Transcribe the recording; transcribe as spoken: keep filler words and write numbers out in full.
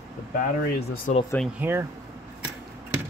The battery is this little thing here.